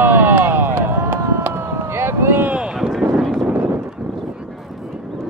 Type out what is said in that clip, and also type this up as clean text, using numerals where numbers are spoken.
You had room.